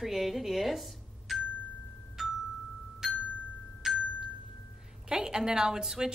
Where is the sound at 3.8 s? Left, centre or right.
Centre.